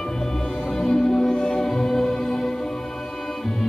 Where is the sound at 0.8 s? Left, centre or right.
Centre.